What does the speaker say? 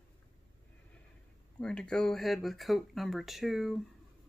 I'm going to go ahead with coat number 2.